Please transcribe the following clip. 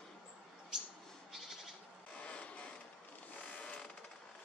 (no speech)